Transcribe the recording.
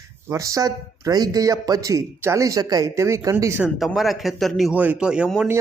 વરસાદ રહી ગયા પછી ચાલી શકાય તેવી કન્ડિશન તમારા ખેતરની હોય તો એમોનિયમ.